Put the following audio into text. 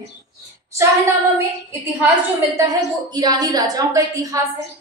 शाहनामा में इतिहास जो मिलता है वो ईरानी राजाओं का इतिहास है।